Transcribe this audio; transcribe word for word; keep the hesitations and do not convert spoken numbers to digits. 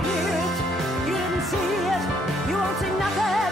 Hear it, you didn't see it, you won't see nothing.